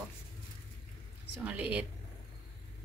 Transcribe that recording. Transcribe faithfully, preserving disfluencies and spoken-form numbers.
So, ang liit.